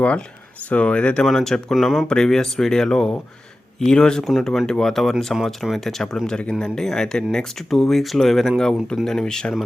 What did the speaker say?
So ఏదైతే మనం చెప్పుకున్నామో previous వీడియోలో ఈ రోజుకున్నటువంటి వాతావరణ సమాచారం అయితే చెప్పడం జరిగిందండి. అయితే నెక్స్ట్ 2 వీక్స్లో ఏ విధంగా ఉంటుంది అనే విషయాన్ని మనం